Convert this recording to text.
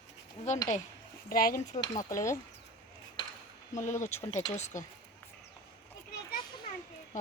ఇవి ఉంటాయి dragon fruit మొక్కలు, ముళ్ళులు గుచ్చుకుంటాయి చూసుకో.